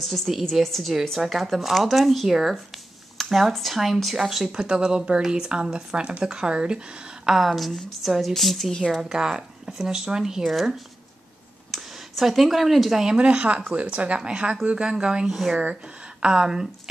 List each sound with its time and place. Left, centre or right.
0.3 s speech: centre
4.5 s speech: right
7.2 s speech: centre
9.1 s speech: centre
10.4 s speech: centre
11.7 s speech: centre
13.2 s speech: right